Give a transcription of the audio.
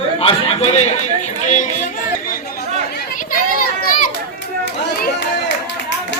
Ashish Bane shooting.